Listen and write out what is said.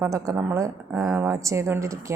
അതൊക്കെ നമ്മൾ വാച്ച് ചെയ്തുകൊണ്ടിരിക്കുക.